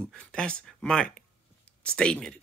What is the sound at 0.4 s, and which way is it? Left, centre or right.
Speech, centre.